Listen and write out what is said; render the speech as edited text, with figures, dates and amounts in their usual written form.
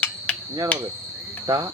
Nyar hobe. Ta.